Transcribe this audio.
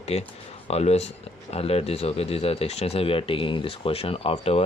Okay, always alert this. Okay, these are the extensions we are taking this question.